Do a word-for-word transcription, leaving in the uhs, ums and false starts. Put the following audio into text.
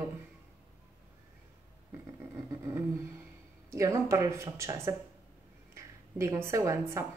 Io non parlo il francese, di conseguenza.